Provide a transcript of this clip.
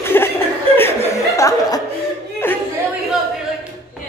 You just barely get up there like.